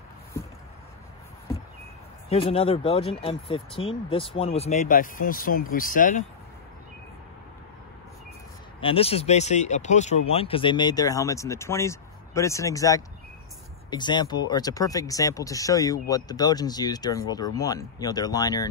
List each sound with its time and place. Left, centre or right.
2.2 s speech: centre
8.8 s speech: centre